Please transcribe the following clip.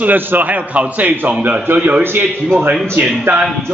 的时候还要考这种的，就有一些题目很简单，你就。